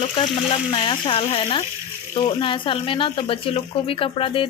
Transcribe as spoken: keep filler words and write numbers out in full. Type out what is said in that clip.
लोग का मतलब नया साल है ना, तो नया साल में ना तो बच्चे लोग को भी कपड़ा दे।